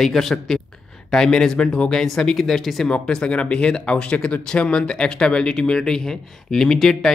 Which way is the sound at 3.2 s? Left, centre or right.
Left.